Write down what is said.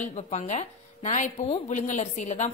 வைப்பாங்க. நான் எப்பவும் புழுங்கல் அரிசியில தான்.